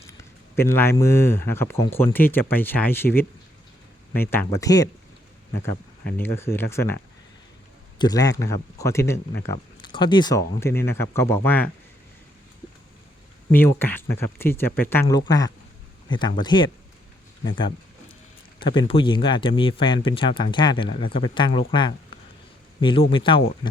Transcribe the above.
เป็นลายมือนะครับของคนที่จะไปใช้ชีวิต ในต่างประเทศ นะครับ อันนี้ก็คือลักษณะ จุดแรกนะครับ ข้อที่1นะครับ ข้อที่2ทีนี้นะครับก็บอกว่า มีโอกาสนะครับที่จะไปตั้งรกราก ในต่างประเทศ นะครับ ถ้าเป็นผู้หญิงก็อาจจะมีแฟนเป็นชาวต่างชาติเนี่ยแหละแล้วก็ไปตั้งรกราก มีลูกมีเต้านะ